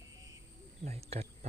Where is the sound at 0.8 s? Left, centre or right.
Right.